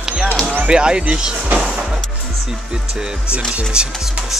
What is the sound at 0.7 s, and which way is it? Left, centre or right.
Speech, right.